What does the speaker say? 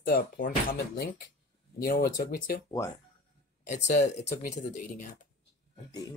The porn comment link. And you know what it took me to? What? It said it took me to the dating app. A dating